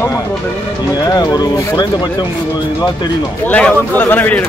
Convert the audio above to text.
நீங்க ஒரு குறைந்தபட்சம் உங்களுக்கு ஒரு இதுவாக தெரியணும். இல்லைங்க, உள்ள தானே வீடியோ.